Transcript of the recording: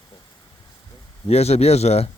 Bierze, bierze.